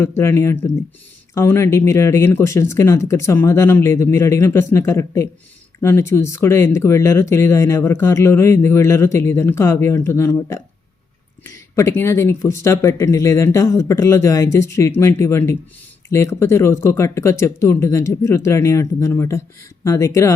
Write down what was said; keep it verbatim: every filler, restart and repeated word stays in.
రుద్రాణి అంటుంది. అవునండి, మీరు అడిగిన క్వశ్చన్స్కి నా దగ్గర సమాధానం లేదు. మీరు అడిగిన ప్రశ్న కరెక్టే. నన్ను చూసి కూడా ఎందుకు వెళ్ళారో తెలియదు, ఆయన ఎవరి కారులోనో ఎందుకు వెళ్ళారో తెలియదు అని కావ్య అంటుంది అనమాట. ఇప్పటికైనా దీనికి ఫుల్ స్టాప్ పెట్టండి, లేదంటే హాస్పిటల్లో జాయిన్ చేసి ట్రీట్మెంట్ ఇవ్వండి, లేకపోతే రోజుకో కట్టుగా చెప్తూ ఉంటుందని చెప్పి రుద్రాణి అంటుందన్నమాట. నా దగ్గర.